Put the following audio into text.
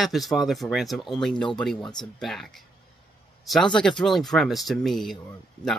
His father for ransom, only nobody wants him back. Sounds like a thrilling premise to me, or not.